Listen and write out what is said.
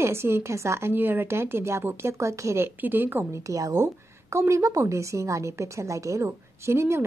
အစီရင်ခံစာ Annual Return တင်ပြဖို့ပျက်ကွက်ခဲ့တဲ့ပြည်တွင်းကုမ္ပဏီတရာကိုကုမ္ပဏီမှတ်ပုံတင်စာရင်းကနေပယ်ဖျက်လိုက်တယ်လို့ရင်းနှီးမြှုပ်